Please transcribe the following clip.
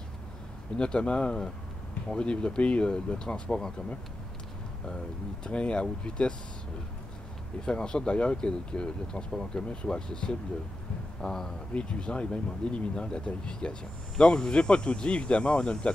Mais notamment, on veut développer le transport en commun, les trains à haute vitesse, et faire en sorte d'ailleurs que le transport en commun soit accessible en réduisant et même en éliminant la tarification. Donc, je ne vous ai pas tout dit. Évidemment, on a une plateforme.